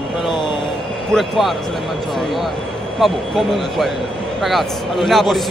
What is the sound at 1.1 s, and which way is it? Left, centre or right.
Speech, centre.